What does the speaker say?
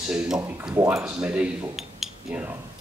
To not be quite as medieval, you know.